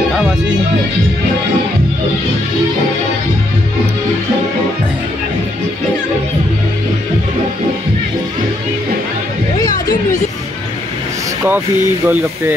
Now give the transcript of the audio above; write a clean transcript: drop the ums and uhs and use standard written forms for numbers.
हाँ मासी। कॉफी, गोलगप्पे।